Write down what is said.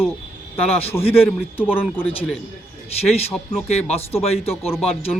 তারা শহীদের মৃত্যুবরণ করেছিলেন, সেই স্বপ্নকে বাস্তবায়িত করবার জন্য।